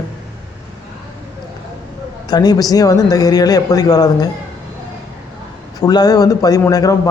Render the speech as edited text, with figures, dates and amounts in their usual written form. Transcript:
தண்ணி பிரச்சனையே வந்து இந்த ஏரியாவில் எப்போதைக்கு வராதுங்க. ஃபுல்லாகவே வந்து 13 ஏக்கரா.